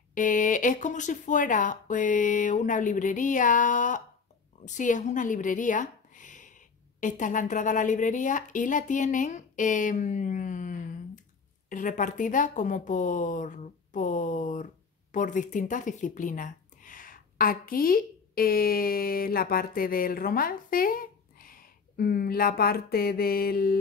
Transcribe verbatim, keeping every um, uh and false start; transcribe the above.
Eh, es como si fuera eh, una librería, sí, es una librería. Esta es la entrada a la librería y la tienen eh, repartida como por, por, por distintas disciplinas. Aquí eh, la parte del romance, la parte del